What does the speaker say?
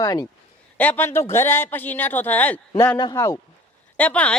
એ પણ તું ઘરે આય પછી નાઠો થાય, હાલ. ના ના, હાવ. એ પણ.